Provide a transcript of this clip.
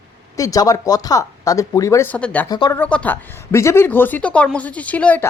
যাওয়ার কথা, তাদের পরিবারের সাথে দেখা করারও কথা। বিজেপির ঘোষিত কর্মসূচি ছিল এটা।